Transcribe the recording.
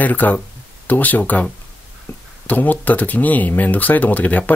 えるかどうしようかと思った時に、めんどくさいと思ったけど、やっぱ